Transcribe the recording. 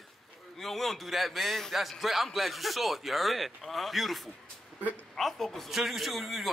You know, we don't do that, man. That's great. I'm glad you saw it, you heard? Yeah. Beautiful. I focus on So you.